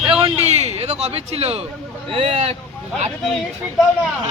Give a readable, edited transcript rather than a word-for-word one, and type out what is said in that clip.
এ গন্ডি, এ তো কবে ছিল? এ।